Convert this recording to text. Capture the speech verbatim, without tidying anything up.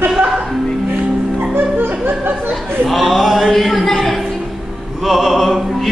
I love.